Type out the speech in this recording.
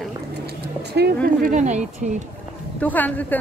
280. 200.